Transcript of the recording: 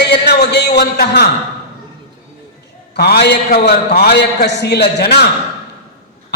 ಒಗೆಯುವಂತಹ ಕಾಯಕಶೀಲ ಜನ.